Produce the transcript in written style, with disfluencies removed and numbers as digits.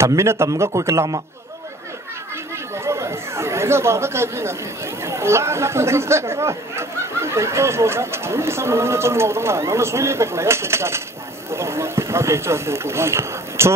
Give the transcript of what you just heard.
Tammina tamga koi kalama.